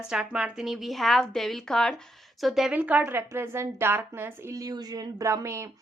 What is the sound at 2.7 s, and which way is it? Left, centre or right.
A woman's voice, right.